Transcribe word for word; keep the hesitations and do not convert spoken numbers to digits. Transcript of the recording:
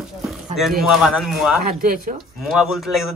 দেন মুয়া বানান, মুয়া। হাত ধুয়েছো? মুয়া বলতে লাগে।